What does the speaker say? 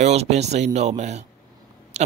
Errol Spence say no, man.